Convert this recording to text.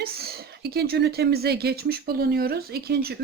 İkinci ünitemize geçmiş bulunuyoruz. İkinci